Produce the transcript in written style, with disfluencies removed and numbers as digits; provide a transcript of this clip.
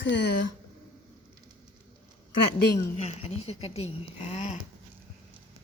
คือ กระดิ่งค่ะ อันนี้คือกระดิ่งค่ะ